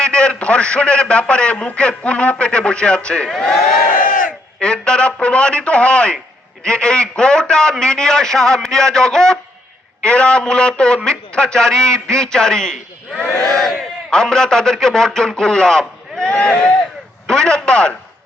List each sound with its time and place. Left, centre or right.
0.0 s a man's voice: centre
4.6 s a man's voice: centre